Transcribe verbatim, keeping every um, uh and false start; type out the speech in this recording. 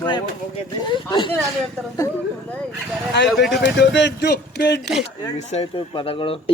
Bed bed bed bed. Miss ಆಯ್ತು ಪದಗಳು.